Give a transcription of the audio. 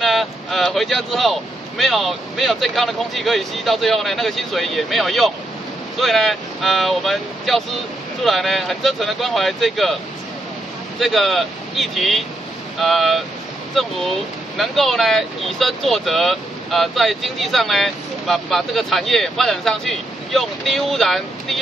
呢，回家之后没有健康的空气可以吸，到最后呢，那个薪水也没有用。所以呢，我们教师出来呢，很真诚的关怀这个议题，政府能够呢以身作则，在经济上呢，把这个产业发展上去，用低污染、低。